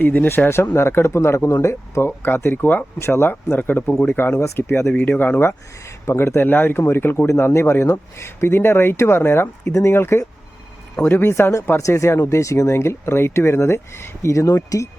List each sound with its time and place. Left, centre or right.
0.0 s speech: left
2.0 s speech: left
3.0 s speech: left
3.6 s speech: left
5.4 s speech: left
11.8 s speech: left
12.4 s speech: left